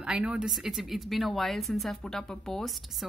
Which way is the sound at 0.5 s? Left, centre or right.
Centre.